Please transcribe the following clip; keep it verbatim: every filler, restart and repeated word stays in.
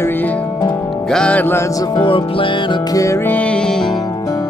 Guidelines for a plan of caring.